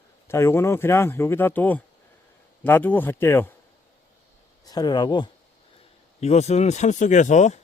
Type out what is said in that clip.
자, 요거는 그냥 여기다 또 놔두고 갈게요. 사료라고. 이것은 산속에서.